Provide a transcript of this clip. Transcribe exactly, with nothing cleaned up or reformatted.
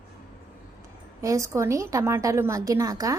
వేసుకొని టమాటాలు మగ్గినాక.